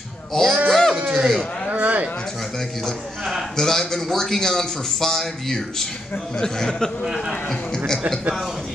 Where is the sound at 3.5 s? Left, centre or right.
Centre.